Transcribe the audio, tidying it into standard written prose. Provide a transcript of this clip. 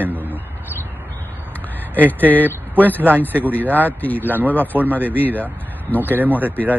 Pues la inseguridad y la nueva forma de vida, no queremos respirar.